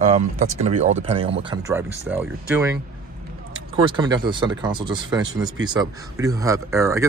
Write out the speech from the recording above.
That's going to be all depending on what kind of driving style you're doing. Of course, coming down to the center console, just finishing this piece up, we do have our, I guess,